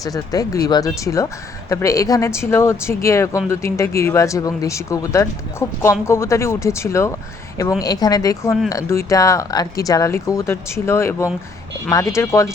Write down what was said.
গিরিবাজও ছিল। তারপরে এখানে ছিল হচ্ছে গিয়ে এরকম দু তিনটা গিরিবাজ এবং দেশি কবুতর, খুব কম কবুতরই উঠেছিল। এবং এখানে দেখুন দুইটা আর কি জালালি কবুতর ছিল এবং মাদিটার কোয়ালিটি।